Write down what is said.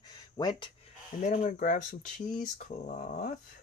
went. And then I'm going to grab some cheesecloth.